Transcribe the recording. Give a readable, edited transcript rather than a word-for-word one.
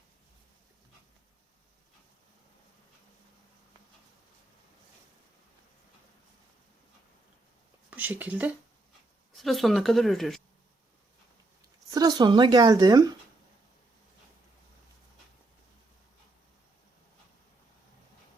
Bu şekilde sıra sonuna kadar örüyorum. Sıra sonuna geldim.